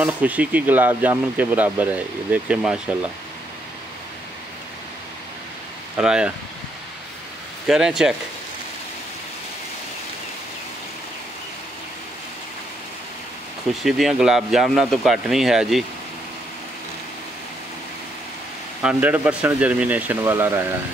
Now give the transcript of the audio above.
खुशी की गुलाब जामुन के बराबर है। ये देखें माशाल्लाह राया करें चेक। खुशी दियाँ गुलाब जामुना तो घट नहीं है जी, 100% जर्मिनेशन वाला राया है।